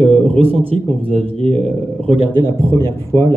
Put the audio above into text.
Ressenti quand vous aviez regardé la première fois?